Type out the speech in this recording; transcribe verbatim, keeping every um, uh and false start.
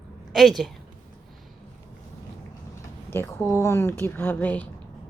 এই যে দেখুন কিভাবে।